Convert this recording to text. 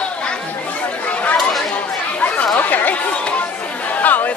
Oh, okay. Oh,